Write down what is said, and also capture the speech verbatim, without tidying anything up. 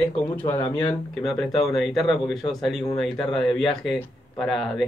Agradezco mucho a Damián que me ha prestado una guitarra porque yo salí con una guitarra de viaje para